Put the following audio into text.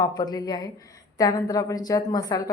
वापरलेली आहे. त्यानंतर आपण याच्यात मसाला.